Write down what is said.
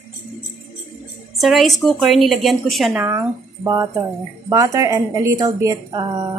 Sa rice cooker, nilagyan ko siya ng butter. Butter and a little bit